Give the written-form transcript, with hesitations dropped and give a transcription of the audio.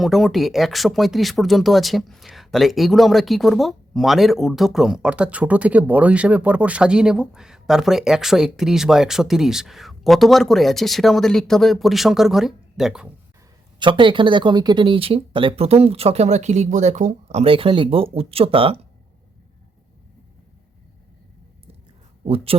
মোটামুটি 135 পর্যন্ত আছে। তাহলে এগুলো আমরা কি করব? মানের ঊর্ধ্বক্রম অর্থাৎ ছোট থেকে বড় হিসেবে পরপর সাজিয়ে নেব। তারপরে 131 বা 130 কতবার করে আছে সেটা আমাদের লিখতে হবে পরিসংখ্যার ঘরে। দেখো ছকটা এখানে দেখো আমি কেটে নিয়েছি। তাহলে প্রথম ছকে আমরা কি লিখব? দেখো আমরা এখানে লিখব উচ্চতা।